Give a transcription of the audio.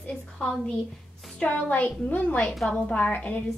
It's called the Starlight Moonlight Bubble Bar, and it is